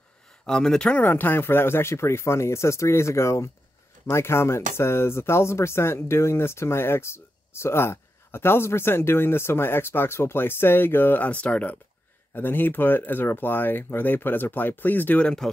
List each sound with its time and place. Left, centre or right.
0.5 s speech: centre
15.2 s speech: centre